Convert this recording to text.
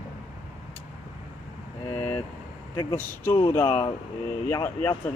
Tego szczura, Jacek.